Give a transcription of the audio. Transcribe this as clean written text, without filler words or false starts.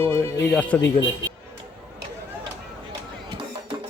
পারবেন এই রাস্তা দিয়ে গেলে।